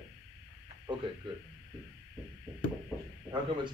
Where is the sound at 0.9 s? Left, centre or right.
Centre.